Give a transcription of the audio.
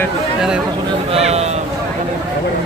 এখানে।